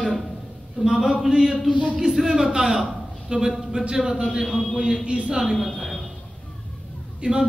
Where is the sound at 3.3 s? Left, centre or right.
Right.